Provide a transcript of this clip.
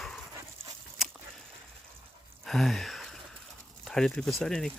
아휴, 다리 들고 쌀이니까.